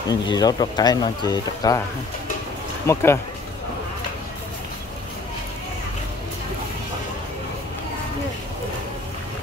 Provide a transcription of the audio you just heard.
Gì đó cho cái nó chỉ cho cá mất cơ.